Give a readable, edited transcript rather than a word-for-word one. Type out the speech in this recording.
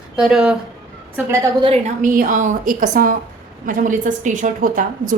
तर सगळ्यात अगोदर आहे ना, मी एक असा माझ्या मुलीचाच टी शर्ट होता.